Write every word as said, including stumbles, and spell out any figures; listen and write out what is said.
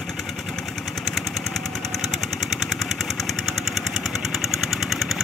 (no speech)